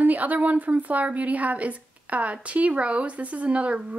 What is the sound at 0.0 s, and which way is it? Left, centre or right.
A woman's voice, right.